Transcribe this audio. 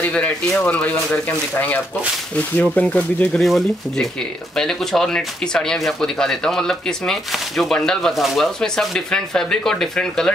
Variety है, one by one करके हम दिखाएंगे आपको। एक ये ओपन कर दीजिए ग्रे वाली। देखिए पहले कुछ और नेट की साड़ियाँ भी आपको दिखा देता हूँ। मतलब कि इसमें जो बंडल बंधा हुआ है उसमें सब डिफरेंट फैब्रिक और डिफरेंट कलर।